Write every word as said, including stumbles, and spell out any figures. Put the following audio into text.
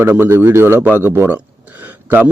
நம்ம இந்த வீடியோவில் பார்க்க போகிறோம். தமிழ்.